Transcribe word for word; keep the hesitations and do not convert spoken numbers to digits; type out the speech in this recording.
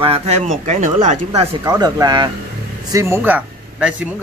Và thêm một cái nữa là chúng ta sẽ có được là sim bốn G. Đây sim bốn G.